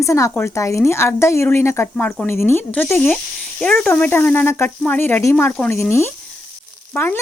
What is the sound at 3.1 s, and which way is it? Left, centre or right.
A child's voice, centre.